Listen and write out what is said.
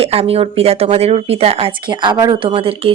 আমি অর্পিতা, তোমাদের অর্পিতা। আজকে আবারও তোমাদেরকে